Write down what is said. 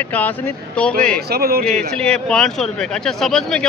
कासनी तोगे, ये इसलिए 500 रुपये का। अच्छा, सब्ज में क्या?